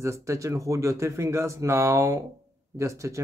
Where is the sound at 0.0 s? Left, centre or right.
Right.